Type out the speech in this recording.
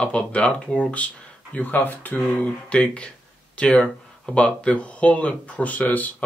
about the artworks. You have to take care about the whole process.